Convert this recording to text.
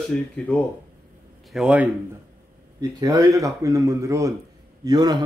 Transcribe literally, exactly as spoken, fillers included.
기도 개화입니다. 이 개화를 갖고 있는 분들은 이혼할